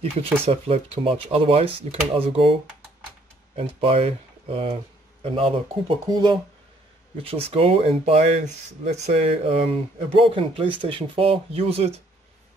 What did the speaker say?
If you just have left too much. Otherwise, you can also go and buy another Koopa Cooler. You just go and buy, let's say, a broken PlayStation 4, use it.